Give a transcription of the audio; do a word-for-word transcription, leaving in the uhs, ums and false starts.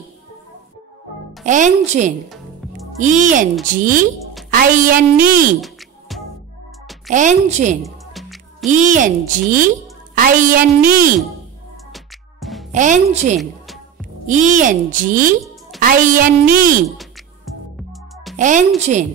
Engine. E N G I N E. Engine. E N G I N E. Engine. E N G I N E. Engine.